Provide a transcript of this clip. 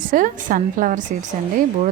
Sunflower seeds అండి. బూడిద.